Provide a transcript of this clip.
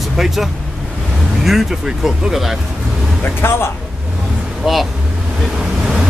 The pizza, beautifully cooked. Look at that. The colour. Oh.